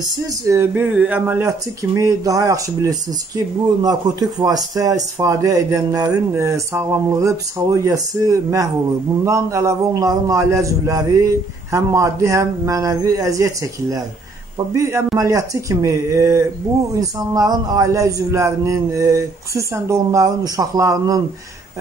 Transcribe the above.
Siz bir əməliyyatçı kimi daha yaxşı bilirsiniz ki, bu narkotik vasitə istifadə edənlərin sağlamlığı, psixologiyası məhv olur. Bundan əlavə onların ailə üzvləri həm maddi, həm mənəvi əziyyət çəkirlər. Bir əməliyyatçı kimi bu insanların ailə üzvlərinin, xüsusən də onların uşaqlarının